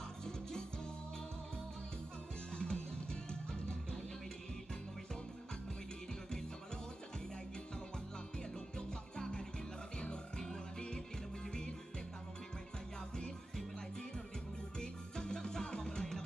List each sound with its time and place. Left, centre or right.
0.2 s music: centre
2.5 s music: centre
8.7 s music: centre
13.1 s music: centre
14.8 s music: centre